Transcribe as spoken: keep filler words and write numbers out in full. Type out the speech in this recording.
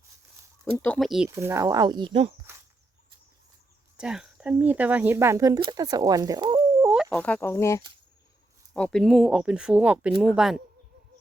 ฝนตกมาอีกฝนละเอาเอาอีกเนาะ จ้าท่านมีแต่ว่าเห็ดบ้านเพิ่นเพิ่นตะสะอ่อนแต่โอ้ยออกคักออกแน่ ออกเป็นหมู่ออกเป็นฝูงออกเป็นหมู่บ้าน